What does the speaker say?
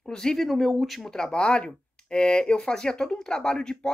Inclusive, no meu último trabalho, eu fazia todo um trabalho de